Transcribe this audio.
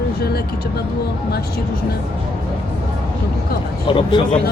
Że leki trzeba było, maści różne produkować. A robi się.